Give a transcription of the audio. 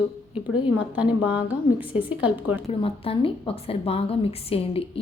ఇప్పుడు ఈ మొత్తాన్ని బాగా మిక్స్ చేసి కలుపుకోండి. ఇప్పుడు మొత్తాన్ని ఒకసారి బాగా మిక్స్ చేయండి.